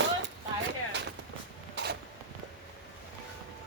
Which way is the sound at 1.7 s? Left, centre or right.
Right.